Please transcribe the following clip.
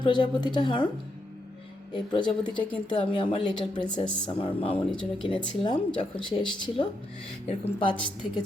প্রজাপতিটা হারুন, এই প্রজাপতিটা কিন্তু আমি আমার লিটল প্রিন্সেস আমার মামনির জন্য কিনেছিলাম যখন সে এসেছিল। এরকম 5 থেকে